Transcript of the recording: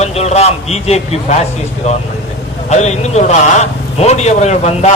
சொல்றான் BJP fascist government. அதுல இன்னும் சொல்றான், மோடி அவர்கள் வந்தா